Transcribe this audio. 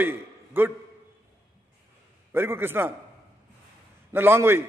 Good, very good Krishna. இன்னும் long வை.